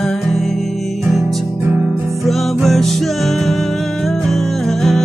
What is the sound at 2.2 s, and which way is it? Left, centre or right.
Music, centre.